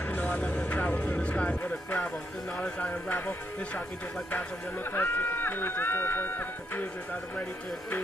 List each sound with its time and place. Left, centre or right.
0.0 s vehicle: left
0.4 s music: left
2.5 s speech: left
3.1 s speech: left
4.9 s speech: left